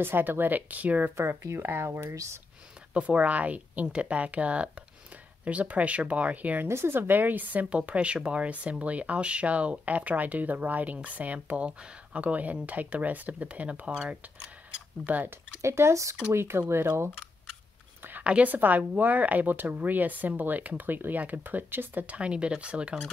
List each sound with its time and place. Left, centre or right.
0.0 s a woman's voice: right
1.4 s speech: right
2.9 s speech: right
6.7 s a woman's voice: right
7.7 s speech: right
15.0 s a woman's voice: right
15.6 s speech: right
16.3 s speech: right
18.2 s a woman's voice: right
22.0 s speech: right